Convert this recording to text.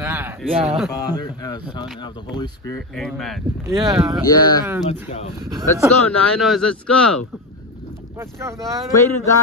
Yeah. In the Father, and the Son, and of the Holy Spirit. Amen. Yeah. Yeah. Let's go. Let's go, Niners. Let's go. Let's go, Niners. Pray to God.